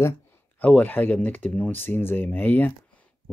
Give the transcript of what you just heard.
أول حاجة بنكتب نون س زي ما هي.